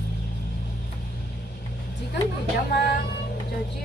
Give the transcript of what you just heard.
Txiv Keeb Kwm cov mas tseem tsis.